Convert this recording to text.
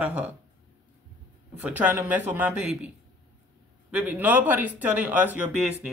Of her for trying to mess with my baby. Baby, nobody's telling us your business.